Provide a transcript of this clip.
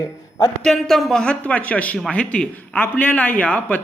अत्यंत महत्त्वाची अशी माहिती आपल्याला या.